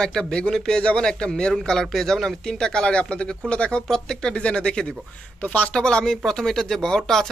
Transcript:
একটা বেগুনি পেয়ে যাবেন, একটা মেরুন কালার পেয়ে যাবেন। আমি তিনটা কালারে আপনাদেরকে খুলে দেখাবো, প্রত্যেকটা ডিজাইনে দেখিয়ে দিব। তো first of all আমি প্রথমে এটার যে বহরটা আছে।